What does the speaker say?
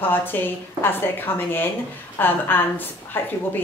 Party as they're coming in, and hopefully we'll be